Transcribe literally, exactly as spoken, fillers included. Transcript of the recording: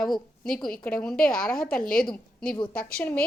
నీకు ఇక్కడ ఉండే అర్హత లేదు. నీవు తక్షణమే.